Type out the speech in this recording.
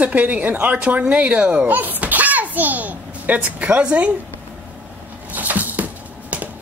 Participating in our tornado. It's cousin. It's cousin?